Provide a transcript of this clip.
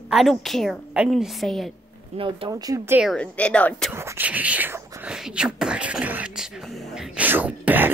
I don't care. I'm gonna say it. No, don't you dare. And then I'll torture you. You better not. You better.